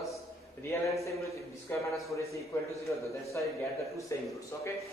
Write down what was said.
Real and same root, b square minus 4ac equal to 0, so that's why you get the two same roots, okay?